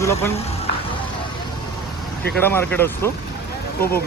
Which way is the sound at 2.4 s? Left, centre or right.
Centre.